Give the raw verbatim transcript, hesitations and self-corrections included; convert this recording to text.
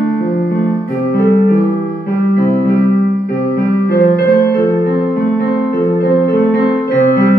(no speech)